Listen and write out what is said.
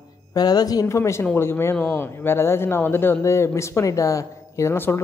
வேறு ஏதாச்சும் இன்ஃபர்மேஷன் உங்களுக்கு வேணும், வேறு ஏதாச்சும் நான் வந்துட்டு மிஸ் பண்ணிட்டேன், இதெல்லாம் சொல்கிற.